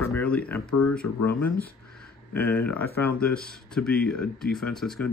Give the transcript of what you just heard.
Primarily emperors or Romans, and I found this to be a defense that's going to